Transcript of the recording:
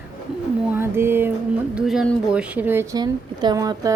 মহাদেব দুজন বসে রয়েছেন, পিতামাতা।